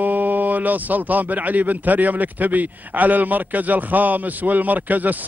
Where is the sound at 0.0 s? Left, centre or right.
Right.